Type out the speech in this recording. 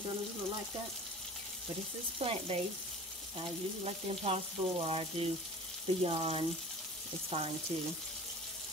Don't look like that. But this is plant-based. I usually like the Impossible, or I do Beyond. It's fine too.